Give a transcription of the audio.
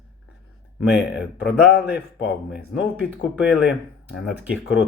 Ми продали, впав, ми знов підкупили. На таких коротких.